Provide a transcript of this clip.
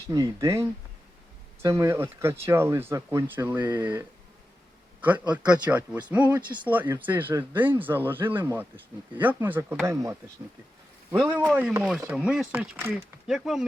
День це ми откачали, закончили качати 8 числа і в цей же день заложили маточники. Як ми закладаємо маточники? Виливаємо ось мисочки. Як вам